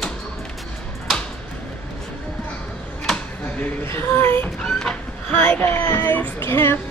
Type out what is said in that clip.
Hi. Hi guys.